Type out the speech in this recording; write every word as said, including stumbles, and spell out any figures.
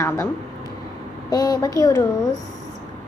Aldım. Ve bakıyoruz.